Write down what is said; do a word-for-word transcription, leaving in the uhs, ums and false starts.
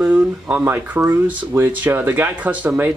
Moon on my cruise, which uh, the guy custom made.